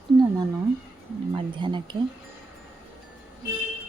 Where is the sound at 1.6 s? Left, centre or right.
Centre.